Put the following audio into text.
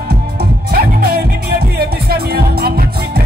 Saa nnwuma yi me nua bi ebisa me a amakye.